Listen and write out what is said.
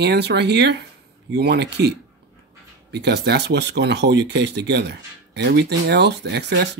Ends right here, you want to keep, because that's what's going to hold your cage together. Everything else, the excess,